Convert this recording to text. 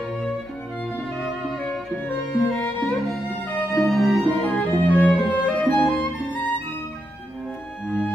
(no speech)